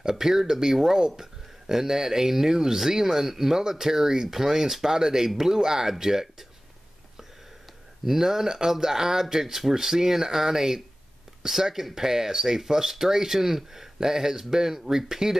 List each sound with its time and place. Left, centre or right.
0.0 s speech: centre
8.0 s speech: centre